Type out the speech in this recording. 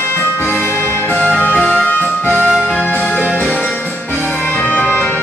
(no speech)